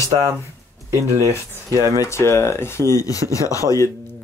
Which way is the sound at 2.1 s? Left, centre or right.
Left.